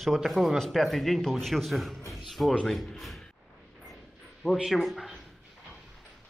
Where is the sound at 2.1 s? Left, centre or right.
Centre.